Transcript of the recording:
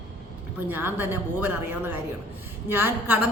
ഇപ്പം ഞാൻ തന്നെ ബോബൻ അറിയാവുന്ന കാര്യമാണ്. ഞാൻ കടം.